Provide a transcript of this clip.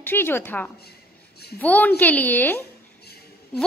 जो था वो उनके लिए।